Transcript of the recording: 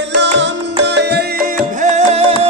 পেলাম না এই।